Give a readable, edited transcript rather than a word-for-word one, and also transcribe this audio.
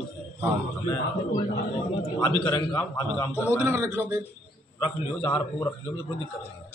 हाँ, हमें वहाँ भी करेंगे काम, वहाँ भी काम तो मोदी नगर रख लो फिर। रख लियो, जहाँ रखो रख लियो, मुझे कोई दिक्कत नहीं है।